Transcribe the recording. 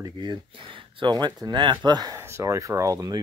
Pretty good. So I went to Napa. Sorry for all the moving.